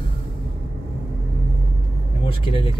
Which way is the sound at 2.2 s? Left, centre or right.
Left.